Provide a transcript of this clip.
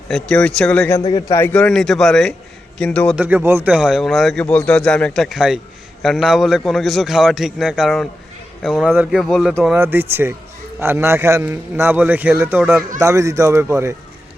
কেউ ইচ্ছা করলে এখান থেকে ট্রাই করে নিতে পারে, কিন্তু ওদেরকে বলতে হয়, ওনাদেরকে বলতে হয় যে আমি একটা খাই, কারণ না বলে কোনো কিছু খাওয়া ঠিক না। কারণ ওনাদেরকে বললে তো ওনারা দিচ্ছে, আর না বলে খেলে তো ওটার দাবি দিতে হবে পরে।